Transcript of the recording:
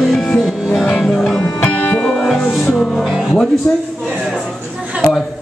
Thing I know for sure. What'd you say? Oh, I.